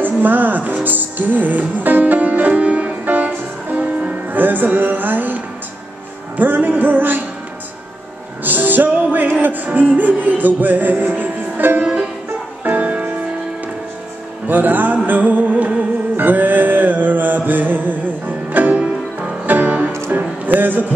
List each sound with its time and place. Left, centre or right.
0.0 s speech: right
0.8 s music: right
8.5 s music: right
11.8 s music: right
12.6 s music: right
14.5 s music: right
18.8 s music: right
19.4 s music: right